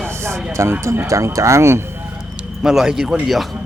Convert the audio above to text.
จังจังจังจัง มาลอยให้กินคนเดียว